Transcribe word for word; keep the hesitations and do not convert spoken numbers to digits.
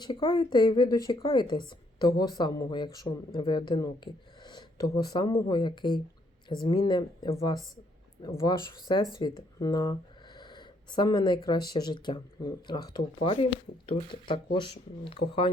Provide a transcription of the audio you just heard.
Чекаєте, і ви дочекаєтесь того самого, якщо ви одинокі, того самого, який зміни вас, ваш всесвіт на саме найкраще життя. А хто в парі, тут також кохання.